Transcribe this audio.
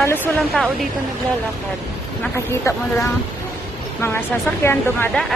Halos walang tao dito naglalakad. Nakikita mo lang mga sasakyan dumadaan.